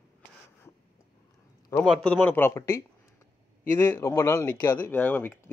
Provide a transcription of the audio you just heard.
ரொம்ப அற்புதமான ப்ராப்பர்ட்டி. இது ரொம்ப நாள் நிற்காது, வேகமாக.